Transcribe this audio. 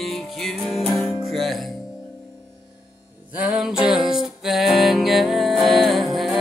You cry. 'Cause I'm just a bad guy.